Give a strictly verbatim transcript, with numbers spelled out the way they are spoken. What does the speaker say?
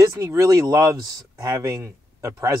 Disney really loves having a presence.